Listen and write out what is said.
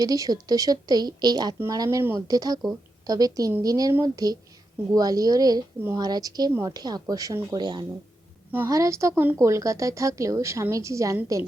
যদি সত্য সত্যই এই আত্মারামের মধ্যে থাকো, তবে 3 দিনের মধ্যে গোয়ালিয়রের মহারাজকে মঠে আকর্ষণ করে আনো। মহারাজ তখন কলকাতায় থাকলেও স্বামীজি জানতেন।